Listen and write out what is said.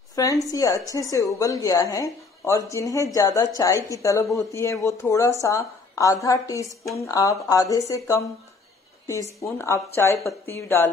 Friends, ये अच्छे से उबल गया है और जिन्हें ज़्यादा चाय की तलब होती है वो थोड़ा सा आधा टीस्पून, आप आधे से कम टीस्पून आप चाय पत्ती डाल।